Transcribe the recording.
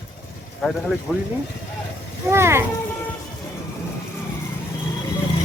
গাড়িটা খালি ঘুরিনি। হ্যাঁ।